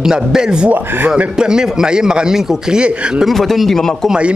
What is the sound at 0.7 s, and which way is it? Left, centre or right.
Speech, right.